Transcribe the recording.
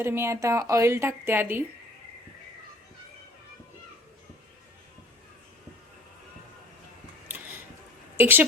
तर मी आता ऑइल टाकते आधी. 100.